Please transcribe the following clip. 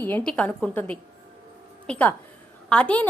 ఏంటి కనుక్కుంటుంది. ఇక అదే.